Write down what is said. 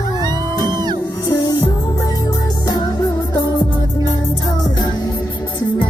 เธอรู้ไหมว่าดาวพลูโตงดงามเท่าไหร ถึงแม้